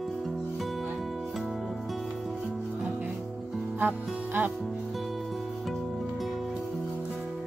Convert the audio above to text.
Okay. Up, up.